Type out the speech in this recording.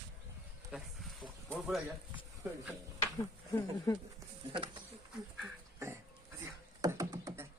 Gel. Buraya gel. Buraya gel. Hadi gel. Gel.